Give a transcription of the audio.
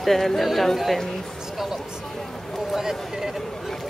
The little dolphins. Scallops. All that shit.